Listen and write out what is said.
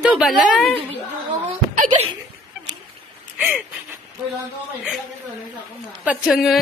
Ito bala. Ay, patyon ko na.